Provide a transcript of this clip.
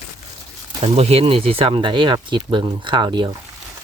คันบ่เห็นนี่สิซ้ำใดครับคิดเบิ่งข้าวเดียว